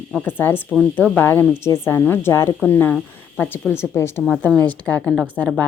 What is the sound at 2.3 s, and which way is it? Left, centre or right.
Speech, left.